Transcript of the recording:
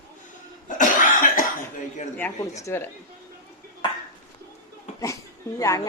ഞാൻ കുളിച്ചിട്ട് വരാം. ഞാൻ.